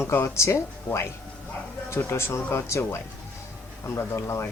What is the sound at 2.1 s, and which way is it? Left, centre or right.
Speech, left.